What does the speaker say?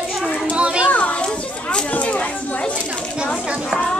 Mommy, I was just asking you a question.